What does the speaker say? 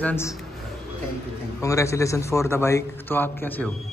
Congratulation for the bike. तो आप कैसे हो?